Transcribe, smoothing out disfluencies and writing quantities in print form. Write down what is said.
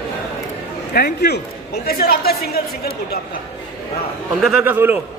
Thank you. Pankaj sir, आपका single single photo आपका। Pankaj sir का सोलो।